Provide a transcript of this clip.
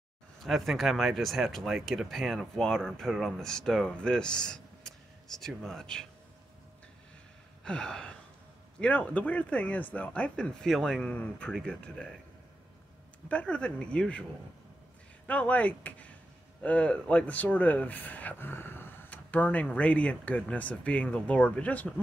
I think I might just have to, like, get a pan of water and put it on the stove. This is too much. You know, the weird thing is, though, I've been feeling pretty good today. Better than usual. Not like the sort of burning, radiant goodness of being the Lord, but just